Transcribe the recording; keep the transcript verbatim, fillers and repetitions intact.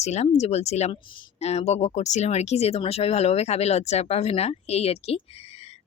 ছিলাম যে বলছিলাম, বক বক করছিলাম আর কি, যে তোমরা সবাই ভালোভাবে খাবে, লজ্জা পাবে না, এই আর কি।